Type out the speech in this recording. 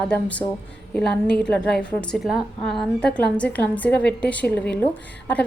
బాదమ్స్ ఇలా అన్నీ ఇట్లా డ్రై ఫ్రూట్స్ ఇట్లా అంతా క్లమ్జీ క్లమ్జీగా పెట్టేసిళ్ళు వీళ్ళు. అట్లా.